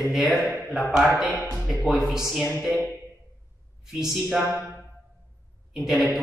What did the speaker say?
Entender la parte de coeficiente física, intelectual.